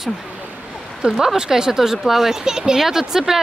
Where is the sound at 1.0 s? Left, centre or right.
Right.